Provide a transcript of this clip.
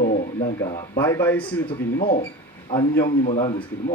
なんかバイバイする時にも 안녕 にもなるんですけども。